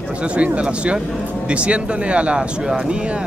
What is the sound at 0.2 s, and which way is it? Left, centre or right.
A man's voice, right.